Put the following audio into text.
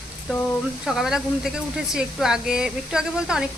তো সকালবেলা ঘুম থেকে উঠেছি একটু আগে, একটু আগে বলতে অনেক।